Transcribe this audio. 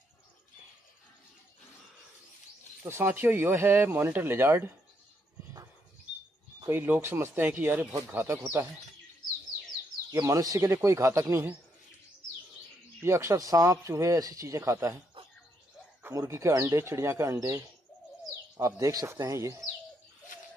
तो साथियों, यह है मॉनिटर लिजार्ड। कई लोग समझते हैं कि यार ये बहुत घातक होता है। ये मनुष्य के लिए कोई घातक नहीं है। ये अक्सर सांप, चूहे ऐसी चीज़ें खाता है। मुर्गी के अंडे, चिड़िया के अंडे आप देख सकते हैं ये।